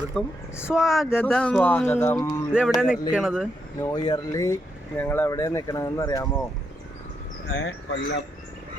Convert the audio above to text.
സ്വാഗതം. സ്വാഗതം. ഇതെവിടെ നിൽക്കണത്? ന്യൂ ഇയറിൽ ഞങ്ങൾ എവിടെ നിൽക്കണമെന്ന് അറിയാമോ? കൊല്ലം.